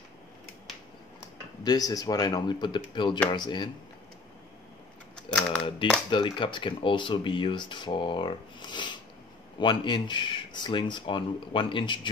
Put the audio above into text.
This is what I normally put the pill jars in. These Delicups can also be used for 1-inch slings on 1-inch